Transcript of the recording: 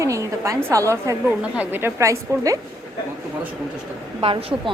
নিয়ে নিতে পারেন। সালোয়ার থাকবে, ওড়না থাকবে। এটার প্রাইস পড়বে মাত্র 1250 টাকা। 1250।